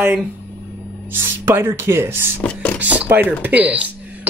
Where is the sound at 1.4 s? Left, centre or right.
Right.